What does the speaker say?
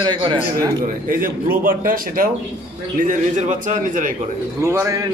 করে। নিজেরাই করে। এই যে ব্লুবারটা সেটাও নিজের নিজের বাচ্চা নিজেরাই করে। ব্লুবারের।